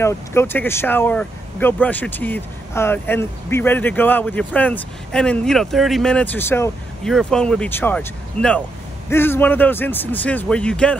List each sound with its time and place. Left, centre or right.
0.0 s speech: centre